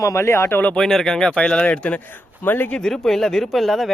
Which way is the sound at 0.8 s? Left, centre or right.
Centre.